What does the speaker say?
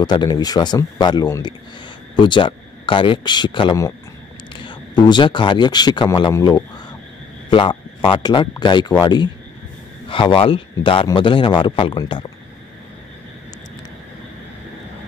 అవుతాడనే విశ్వాసం వారిలో ఉంది. పూజా కార్యక్షికమలంలో పాట్ల గాయక్వాడి, హవాల్ దార్ మొదలైన వారు పాల్గొంటారు.